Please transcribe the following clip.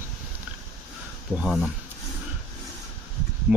Погано.